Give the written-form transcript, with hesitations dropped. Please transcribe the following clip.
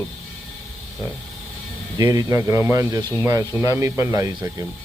જે રીતના ગ્રહમાન છે, સુનામી પણ લાવી શકે.